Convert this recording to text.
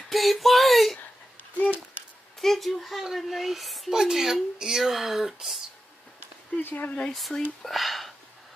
Babe, why? Did you have a nice sleep? My damn ear hurts. Did you have a nice sleep?